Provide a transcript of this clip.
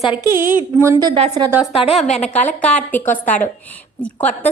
సరికి ముందు దశరథ వస్తాడు, వెనకాల కార్తీక్ వస్తాడు. కొత్త.